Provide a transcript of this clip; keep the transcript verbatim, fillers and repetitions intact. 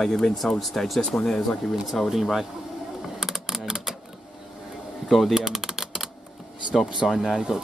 Like a Rinsold stage. This one here is like a Rinsold anyway. And then you got the um, stop sign there. You got.